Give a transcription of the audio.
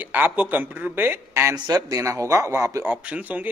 आपको कंप्यूटर पे आंसर देना होगा, वहां पे ऑप्शंस होंगे।